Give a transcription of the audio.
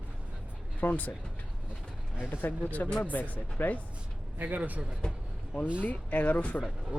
Front side, আর এটা থাকবে হচ্ছে আপনার back side. Price 1100 টাকা। অনলি 1100 টাকা।